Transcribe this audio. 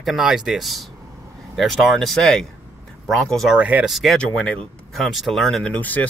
Recognize this. They're starting to say Broncos are ahead of schedule when it comes to learning the new system.